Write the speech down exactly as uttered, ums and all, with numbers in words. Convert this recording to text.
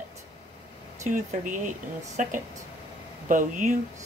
two thirty-eight in the second. Bo U.